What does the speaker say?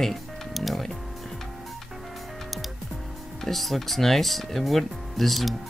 Wait, no wait. This looks nice. It would. This is.